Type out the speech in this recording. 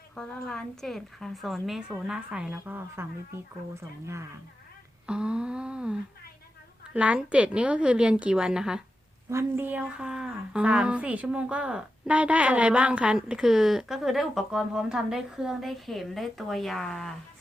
คอร์สละ1.7 ล้านค่ะ สอนเมโซหน้าใสแล้วก็ฝังบีบีโกสองอย่าง อ๋อ1.7 ล้านนี่ก็คือเรียนกี่วันนะคะ วันเดียวค่ะ อ๋อ 3-4 ชั่วโมงก็ ได้อะไรบ้างคะคือ ก็คือได้อุปกรณ์พร้อมทำได้เครื่องได้เข็มได้ตัวยา